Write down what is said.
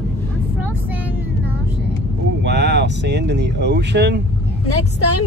I throw sand in the ocean. Oh, wow, sand in the ocean? Next time.